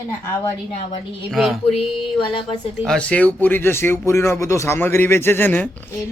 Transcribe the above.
ને આ વાળી ને આ વાળી એ ભેલપુરી વાળા પાસેથી. આ સેવપુરી, જે સેવપુરીનો આ બધો સામગ્રી વેચે છે ને. એ.